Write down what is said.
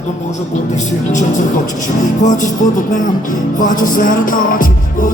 Можу бути всім, чим захочеш. Хочеш, буду днем, хочеш серед ночі.